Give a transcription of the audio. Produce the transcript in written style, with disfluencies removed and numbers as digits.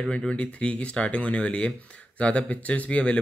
2023 की स्टार्टिंग होने वाली है। ज़्यादा पिक्चर्स भी अवेलेबल।